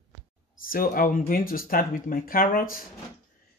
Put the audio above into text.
So I'm going to start with my carrots.